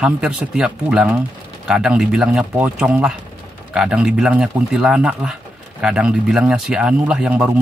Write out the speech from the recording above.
Hampir setiap pulang, kadang dibilangnya pocong lah, kadang dibilangnya kuntilanak lah, kadang dibilangnya si anu lah yang baru.